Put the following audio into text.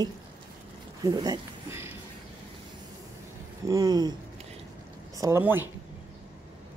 Look at that. Selemuih.